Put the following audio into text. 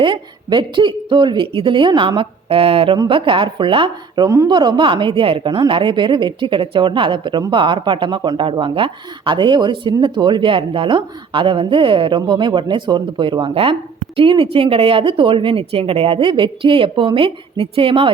வெற்றி தோல்வி இதுலேயும் நாம் ரொம்ப கேர்ஃபுல்லாக ரொம்ப ரொம்ப அமைதியாக இருக்கணும். நிறைய பேர் வெற்றி கிடைச்ச உடனே அதை ரொம்ப ஆர்ப்பாட்டமாக கொண்டாடுவாங்க. அதே ஒரு சின்ன தோல்வியாக இருந்தாலும் அதை வந்து ரொம்பவுமே உடனே சோர்ந்து போயிடுவாங்க. வெற்றியும் நிச்சயம் கிடையாது, தோல்வியும் நிச்சயம் கிடையாது. வெற்றியை எப்போவுமே நிச்சயமாக.